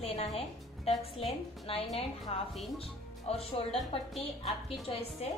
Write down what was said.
लेना है, Tux length 9.5 inch और शोल्डर पट्टी आपकी चॉइस से।